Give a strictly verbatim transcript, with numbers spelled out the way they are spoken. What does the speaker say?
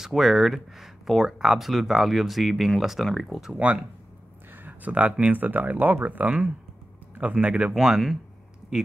Squared for absolute value of z being less than or equal to one. So that means the dilogarithm of negative one.